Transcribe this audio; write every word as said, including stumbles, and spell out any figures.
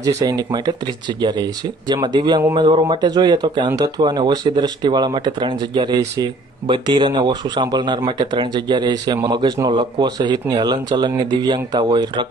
માજી સૈનિક માટે ત્રીસ જગ્યા રહેશે. જેમાં દિવ્યાંગ ઉમેદવારો માટે જોઈએ તો કે અંધત્વ અને ઓછી દ્રષ્ટિવાળા માટે ત્રણ જગ્યા રહેશે. બધિર અને ઓછું સાંભળનાર માટે ત્રણ જગ્યા રહેશે. મગજનો લકવો સહિતની હલનચલનની દિવ્યાંગતા હોય.